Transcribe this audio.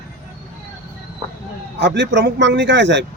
आपली प्रमुख मागणी काय आहे, साहेब?